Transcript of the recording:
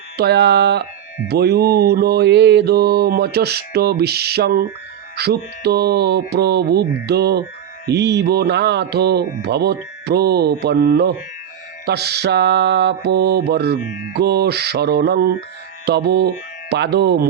তয়া বয়ুনয়েদমচষ্ট বিশ্বং সুপ্ত প্রবুদ্ধ ইব নাথ ভবৎপ্রপন্ন তস্যাপবর্গ শরণং তব পাদমূলং।